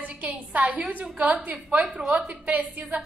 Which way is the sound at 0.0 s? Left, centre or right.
Right.